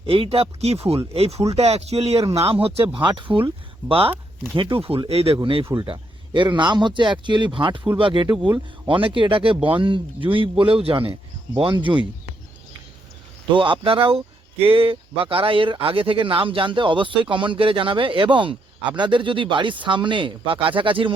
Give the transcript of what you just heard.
এইটা কি ফুল? এই ফুলটা অ্যাকচুয়ালি এর নাম হচ্ছে ভাঁট ফুল বা ঘেঁটু ফুল। এই দেখুন এই ফুলটা, এর নাম হচ্ছে অ্যাকচুয়ালি ভাঁট ফুল বা ঘেঁটু ফুল। অনেকে এটাকে বনজুঁই বলেও জানে, বনজুঁই। তো আপনারাও কে বা কারা এর আগে থেকে নাম জানতে অবশ্যই কমেন্ট করে জানাবে। এবং আপনাদের যদি বাড়ির সামনে বা কাছাকাছির